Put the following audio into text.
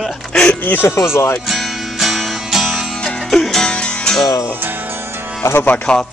Ethan was like, oh, I hope I caught.